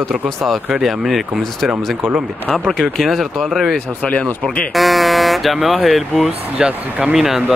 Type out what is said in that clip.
Otro costado que deberían venir como si estuviéramos en Colombia. Ah, porque lo quieren hacer todo al revés, australianos. ¿Por qué? Ya me bajé del bus, ya estoy caminando.